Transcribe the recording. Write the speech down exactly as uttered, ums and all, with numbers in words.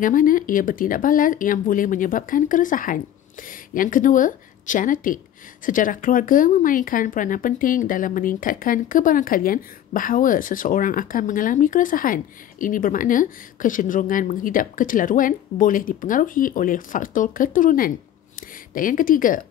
Bagaimana ia bertindak balas yang boleh menyebabkan keresahan. Yang kedua, genetik. Sejarah keluarga memainkan peranan penting dalam meningkatkan kebarangkalian bahawa seseorang akan mengalami keresahan. Ini bermakna kecenderungan menghidap kecelaruan boleh dipengaruhi oleh faktor keturunan. Dan yang ketiga,